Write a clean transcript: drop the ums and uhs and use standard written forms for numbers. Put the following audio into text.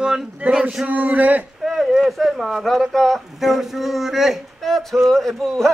देउसुरे। ए यसैमा घरका देउसुरे। ए छो बुवा।